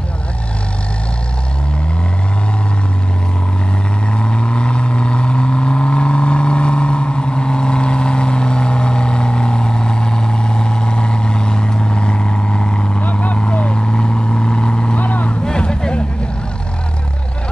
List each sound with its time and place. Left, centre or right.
4.2 s vehicle: left
13.1 s vehicle: left
13.5 s vehicle: left
15.0 s vehicle: left
15.4 s music: left